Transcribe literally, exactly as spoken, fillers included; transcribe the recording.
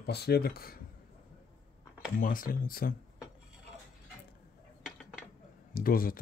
Напоследок масленица. Доза.